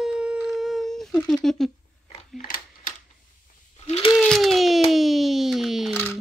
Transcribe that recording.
Yay!